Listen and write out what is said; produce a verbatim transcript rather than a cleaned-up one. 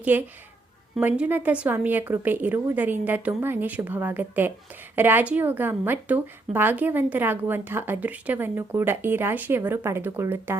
ಮಂಜುನಾಥ ಸ್ವಾಮಿಯ ಕೃಪೆ ಇರುವುದರಿಂದ ತುಂಬಾ ಶುಭವಾಗುತ್ತೆ. ರಾಜಯೋಗ ಮತ್ತು ಭಾಗ್ಯವಂತರಾಗುವಂತಹ ಅದೃಷ್ಟವನ್ನು ಕೂಡ ಈ ರಾಶಿಯವರು ಪಡೆದುಕೊಳ್ಳುತ್ತಾರೆ.